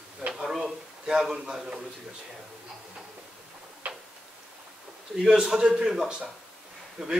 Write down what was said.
바로 대학원 과정으로 들였어요. 이건 서재필 박사.